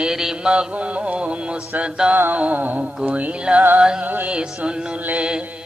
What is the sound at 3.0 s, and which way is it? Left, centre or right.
Mantra, right.